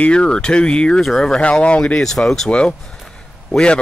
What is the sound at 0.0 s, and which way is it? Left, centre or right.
Speech, centre.